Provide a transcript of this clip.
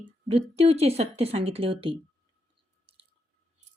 मृत्यूचे सत्य सांगितले होते.